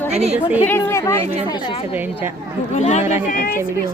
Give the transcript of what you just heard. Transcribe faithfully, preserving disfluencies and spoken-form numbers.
आणि जसं येतील तसं वेळ मिळेल तसे सगळ्यांच्या भेटी होणार आहेत आजच्या व्हिडिओ.